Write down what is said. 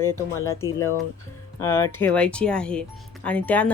तुम्हाला ती लवंग ठेवायची आहे आणि.